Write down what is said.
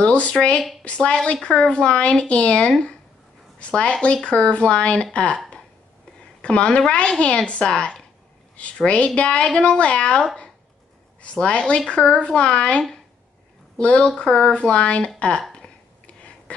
Little straight, slightly curved line in, slightly curved line up. Come on the right hand side. Straight diagonal out, slightly curved line, little curved line up.